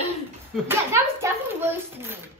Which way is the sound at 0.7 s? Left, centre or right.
Centre.